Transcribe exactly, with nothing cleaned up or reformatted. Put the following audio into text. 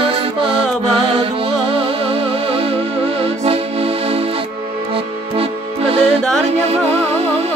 Pavados, kad dar ne.